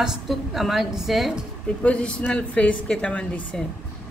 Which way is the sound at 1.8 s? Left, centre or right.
Centre.